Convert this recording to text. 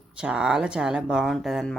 చాలా చాలా బాగుంటుంది అన్నమాట.